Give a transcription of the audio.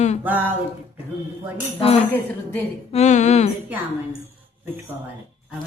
బాగా రుద్దుకొని దబరకేసి రుద్దేది. రుద్దేసి ఆమెను పెట్టుకోవాలి.